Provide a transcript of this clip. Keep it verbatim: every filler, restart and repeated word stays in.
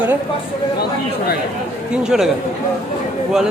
তিনশো টাকা। বোয়ালের।